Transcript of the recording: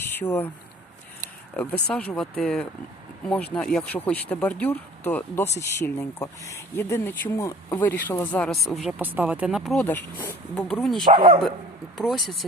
Що висаджувати можна, якщо хочете бордюр, то досить щільненько. Єдине, чому вирішила зараз вже поставити на продаж, бо брунічки якби просяться.